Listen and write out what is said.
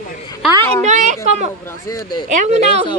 Ah, no es como... Es una